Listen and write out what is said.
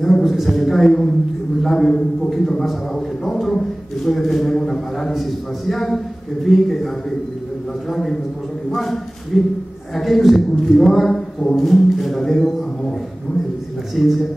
Pues que se le cae un labio un poquito más abajo que el otro, que puede tener una parálisis facial, que en fin, que las lágrimas no son igual, en fin, aquello se cultivaba con un verdadero amor, ¿no? En la ciencia.